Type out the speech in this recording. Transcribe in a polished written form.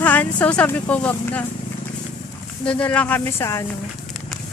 So sabi ko wag na. Doon na lang kami sa ano.